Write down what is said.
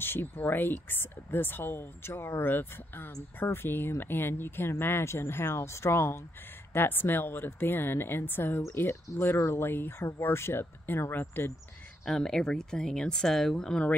She breaks this whole jar of perfume, and you can imagine how strong that smell would have been. And so it literally, her worship interrupted everything. And so I'm going to read.